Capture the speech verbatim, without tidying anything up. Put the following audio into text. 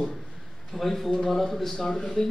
तो भाई फोर वाला तो डिस्कार्ड कर देंगे।